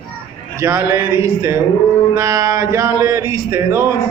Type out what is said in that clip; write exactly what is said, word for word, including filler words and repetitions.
Ya le diste una, ya le diste dos.